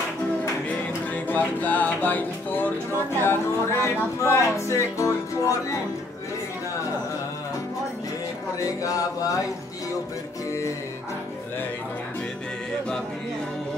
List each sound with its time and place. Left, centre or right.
0.7 s music: left
3.2 s speech: left
8.6 s speech: left